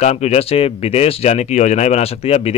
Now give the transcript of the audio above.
काम की वजह से विदेश जाने की योजनाएं बना सकते हैं या विदेश।